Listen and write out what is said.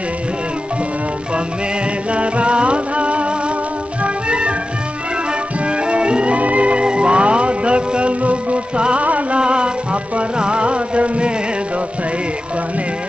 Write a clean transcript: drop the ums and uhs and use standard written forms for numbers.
కోపమేల రాధా, బాధ కలుగు చాలా అపరాధమేదో సైపనే.